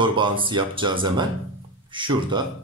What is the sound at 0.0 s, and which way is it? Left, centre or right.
Speech, centre.